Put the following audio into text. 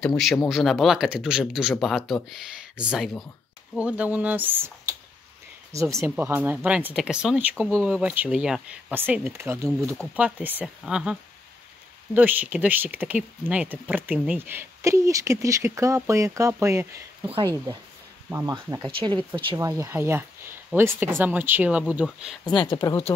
Тому що можу набалакати дуже-дуже багато зайвого. Погода у нас зовсім погана. Вранці таке сонечко було, ви бачили, я басейн відкрила, думаю, буду купатися. Ага. Дощик, і дощик такий, знаєте, противний. Трішки, трішки капає, капає. Ну, хай йде. Мама на качелі відпочиває, а я листик замочила, буду, знаєте, приготувати.